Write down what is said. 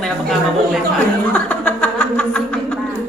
ในเอาปากกามาวงเลยค่ะ 11 บาท